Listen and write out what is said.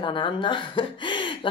La nanna. La